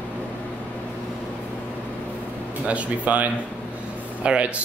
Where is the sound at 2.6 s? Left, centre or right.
Right.